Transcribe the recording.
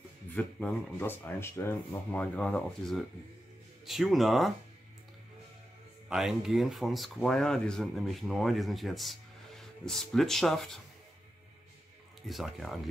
widmen und das einstellen, nochmal gerade auf diese Tuner eingehen von Squier. Die sind nämlich neu, die sind jetzt Split-Shaft. Ich sag ja